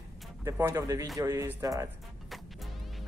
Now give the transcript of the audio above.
The point of the video is that